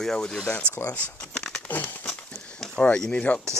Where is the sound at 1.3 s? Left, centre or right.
Centre.